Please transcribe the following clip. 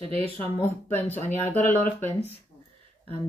So there's some more pins on here. I got a lot of pins.